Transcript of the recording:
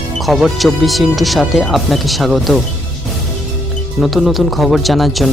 খবর 24 ইন্টুর সাথে আপনাকে স্বাগত। নতুন নতুন খবর জানার জন্য।